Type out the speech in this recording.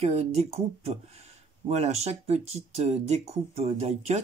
découpe, voilà, chaque petite découpe die cut.